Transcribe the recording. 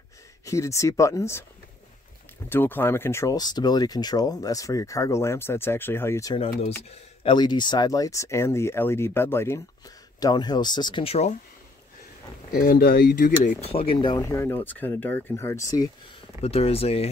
Heated seat buttons, dual climate control, stability control. That's for your cargo lamps. That's actually how you turn on those LED side lights and the LED bed lighting. Downhill assist control. And you do get a plug-in down here. I know it's kind of dark and hard to see, but there is a